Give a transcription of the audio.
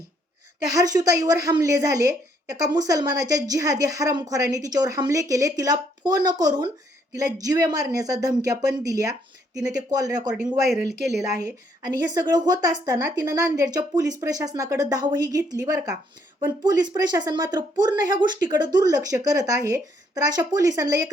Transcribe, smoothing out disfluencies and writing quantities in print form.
त्या हर्षुताईवर हमले झाले. एका मुसलमानाच्या जिहादी हरामखोराने तिच्यावर हमले केले. तिला फोन करून तिला जीवे मारण्याचा धमक्या पण दिल्या. तिने ते call recording viral केलेलं आहे. आणि हे सगळं होत असताना तिनं नांदेडच्या पोलीस प्रशासनाकडे धावही घेतली बरं का. पण पोलीस प्रशासन मात्र पूर्ण ह्या गोष्टीकडे दुर्लक्ष करत आहे. तर अशा पोलिसांना एक